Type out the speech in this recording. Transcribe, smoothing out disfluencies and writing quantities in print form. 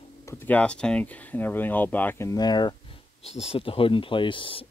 Put the gas tank and everything all back in there. Just to set the hood in place.